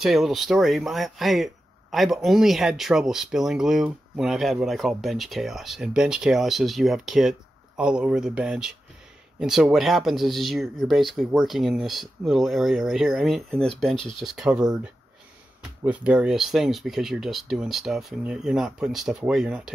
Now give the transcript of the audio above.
Tell you a little story. I've only had trouble spilling glue when I've had what I call bench chaos. And bench chaos is you have kit all over the bench. And so what happens is you're basically working in this little area right here. I mean, and this bench is just covered with various things because you're just doing stuff and you're not putting stuff away. You're not